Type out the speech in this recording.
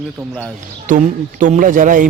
তোমরা আসবে। তোমরা যারা এই